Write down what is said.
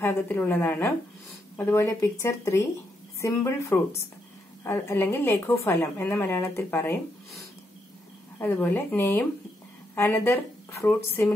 വിഭാഗത്തിലുള്ളതാണ്. അതുപോലെ picture 3 simple fruits അല്ലെങ്കിൽ ലഘുഫലം എന്ന മലയാളത്തിൽ പറയും. അതുപോലെ name another fruit.